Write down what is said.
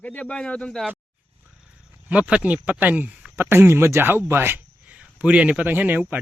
કદે by તમે મફતની પતંગની મજા આવ ભાઈ. ભૂરિયાની પતંગ છે ને ઉપાડ.